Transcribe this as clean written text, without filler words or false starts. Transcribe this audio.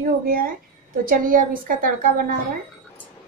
हो गया है। तो चलिए अब इसका तड़का बना रहे हैं।